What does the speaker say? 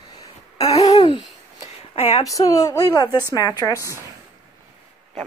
I absolutely love this mattress. Got